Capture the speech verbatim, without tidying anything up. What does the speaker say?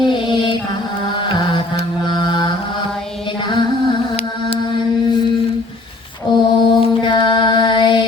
ข้าทั้งหลายนั้น องค์ใด